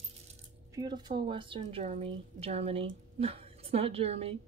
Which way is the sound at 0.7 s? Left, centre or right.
Centre.